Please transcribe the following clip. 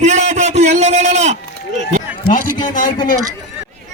క్రీడాజ్యోతి ఎల్లవేళలా రాజకీయ నాయకులు.